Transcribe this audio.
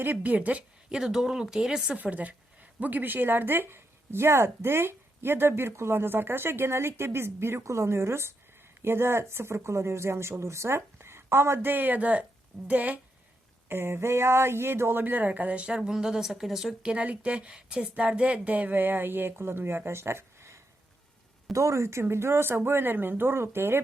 1'dir ya da doğruluk değeri 0'dır. Bu gibi şeylerde ya D ya da 1 kullanacağız arkadaşlar. Genellikle biz 1'i kullanıyoruz ya da 0 kullanıyoruz yanlış olursa. Ama D ya da D veya Y de olabilir arkadaşlar. Bunda da sakıncası yok. Genellikle testlerde D veya Y kullanılıyor arkadaşlar. Doğru hüküm bildiriyorsa bu önermenin doğruluk değeri